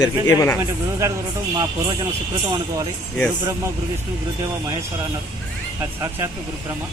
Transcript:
ఏమన్నా ఇటువంటి గురువు గారు దొరకడం మా పూర్వజన్మ సుకృతం అనుకోవాలి. గురు బ్రహ్మ గురు విష్ణు గురుదేవ మహేశ్వర అన్నారు. అది సాక్షాత్తు గురు బ్రహ్మ.